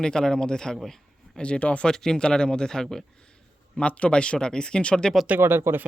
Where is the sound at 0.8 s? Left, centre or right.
Centre.